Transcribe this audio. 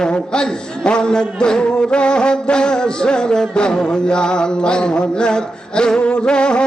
অনেক দূর দেশের দয়াল, অনেক দূর।